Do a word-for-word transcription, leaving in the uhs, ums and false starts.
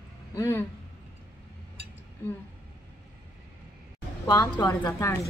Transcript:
Hum. Hum. Quatro horas da tarde.